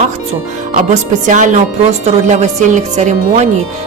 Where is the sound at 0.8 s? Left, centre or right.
Right.